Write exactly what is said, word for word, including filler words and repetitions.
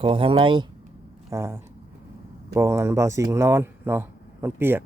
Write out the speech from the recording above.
ของทางใน อ่า ของอันเบาสิงนอนเนาะมันเปียก.